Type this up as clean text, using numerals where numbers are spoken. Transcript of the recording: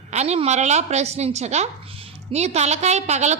అని మరలా ప్రశ్నించగా, నీ తలకాయ పగల.